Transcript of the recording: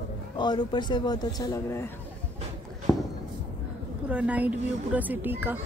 और ऊपर से बहुत अच्छा लग रहा है पूरा नाइट व्यू पूरा सिटी का।